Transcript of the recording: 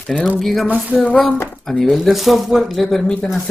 Tener un giga más de RAM a nivel de software le permiten hacer